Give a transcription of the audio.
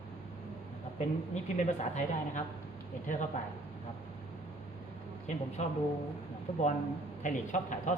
นะครับเป็นนี่พิมพ์เป็นภาษาไทยได้นะครับ Enter เข้าไปนะครับ เช่นผมชอบดูฟุตบอลไทยลีกชอบถ่ายทอด